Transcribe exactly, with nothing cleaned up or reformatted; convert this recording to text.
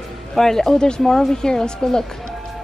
All right. Oh, there's more over here. Let's go look.